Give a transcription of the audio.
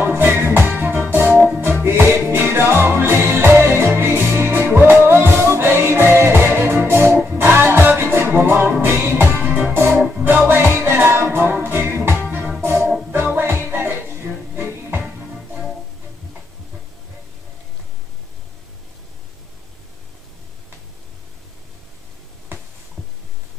You. If you'd only let it be, oh baby, I love you to want me the way that I want you, the way that it should be.